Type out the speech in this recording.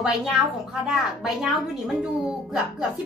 ใบยาวของคาด้า ใบยาวอยู่นี่มันอยู่เกือบ